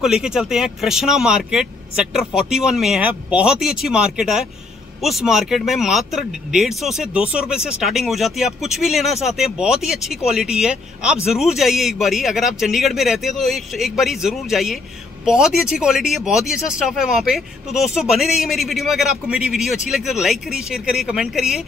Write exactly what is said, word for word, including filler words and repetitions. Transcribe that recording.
को लेके चलते हैं कृष्णा मार्केट, सेक्टर इकतालीस में है, बहुत ही अच्छी मार्केट है। उस मार्केट में मात्र डेढ़ सौ से दो सौ रुपए से स्टार्टिंग हो जाती है। आप कुछ भी लेना चाहते हैं, बहुत ही अच्छी क्वालिटी है, आप जरूर जाइए एक बारी। अगर आप चंडीगढ़ में रहते हैं तो एक, एक बारी जरूर जाइए, बहुत ही अच्छी क्वालिटी है, बहुत ही अच्छा स्टफ है वहां पे। तो दोस्तों बने रहिए मेरी वीडियो में। अगर आपको मेरी वीडियो अच्छी लगती है तो लाइक करिए, शेयर करिए, कमेंट करिए।